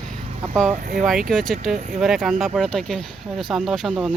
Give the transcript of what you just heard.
അപ്പോൾ ഈ വഴിക്ക് വെച്ചിട്ട് ഇവരെ കണ്ടപ്പോഴത്തേക്ക് ഒരു സന്തോഷം തോന്നി.